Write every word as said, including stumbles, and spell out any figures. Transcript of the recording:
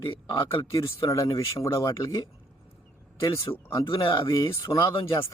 ఆకలి తీరుస్తున్నాడు అనే విషయం కూడా వాటికి తెలుసు. అందుకనే అవి సునాదం చేస్తాయి.